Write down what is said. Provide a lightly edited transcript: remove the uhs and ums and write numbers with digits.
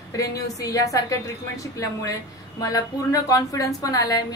रेन्युसी यासारख्या ट्रीटमेंट शिकल्यामुळे मला पूर्ण कॉन्फिडन्स पण आलाय. मी.